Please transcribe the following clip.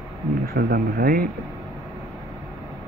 Y lo soldamos ahí.